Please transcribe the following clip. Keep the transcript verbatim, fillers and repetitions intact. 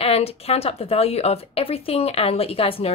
and count up the value of everything and let you guys know.